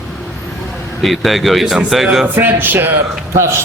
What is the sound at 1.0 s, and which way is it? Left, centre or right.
Speech, centre.